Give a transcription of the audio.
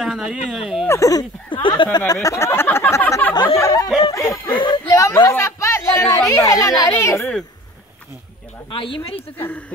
Esa nariz. Le vamos a zapar la nariz en la nariz. Ahí merito.